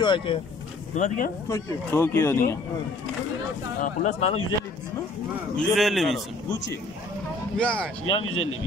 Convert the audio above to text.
Aka. Nima degan? Tokio. Tokio degan. Ha, xullas, mana 150 deysizmi? 150 ming so'm. Buchi? Bu ham 150 ming.